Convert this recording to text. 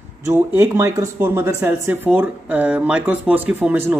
जो एक microspore mother cell से 4 माइक्रोस्पोर्स की फॉर्मेशन।